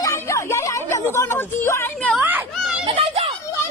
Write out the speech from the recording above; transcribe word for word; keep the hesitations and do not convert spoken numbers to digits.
यही आइज, लुकाउन खोज्छ, यो आइमे हो। यता आइज।